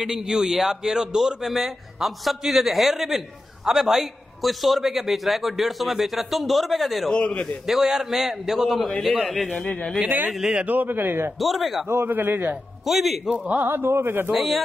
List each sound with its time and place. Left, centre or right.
0.0 s a man's voice: centre
7.1 s a man's voice: left
7.6 s a man's voice: centre
9.7 s a man's voice: left
10.2 s a man's voice: centre
10.5 s a man's voice: right
11.3 s a man's voice: centre
11.9 s a man's voice: right
12.8 s a man's voice: centre
13.6 s a man's voice: right
14.3 s a man's voice: centre